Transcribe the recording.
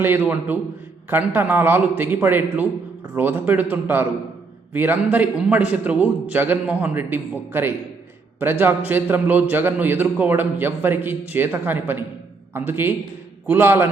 లేదు అంటూ కంఠనాళాలు తెగిపడేట్లు రోధపెడుతుంటారు. వీరందరి ఉమ్మడి శత్రువు జగన్మోహన్ రెడ్డి ఒక్కరే. ప్రజాక్షేత్రంలో జగన్ను ఎదుర్కోవడం ఎవ్వరికీ చేతకాని పని. అందుకే కులాలను.